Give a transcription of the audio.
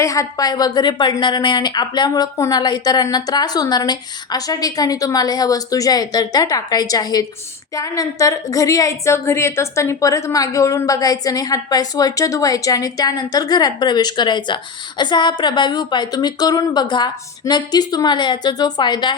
हातपाय वगैरे पडणार नाही आणि आपल्यामुळं कोणाला इतरांना त्रास होणार नाही. अशा ठिकाणी तुम्हाला ह्या वस्तू ज्या आहेत तर त्या टाकायच्या आहेत. त्यानंतर घरी यायचं, घरी येत असताना परत मागे वळून बघायचं नाही, हातपाय स्वच्छ धुवायचे आणि त्यानंतर घरात प्रवेश करायचा. असा हा प्रभावी उपाय तुम्ही करून बघा, नक्कीच तुम्हाला याचा जो फायदा.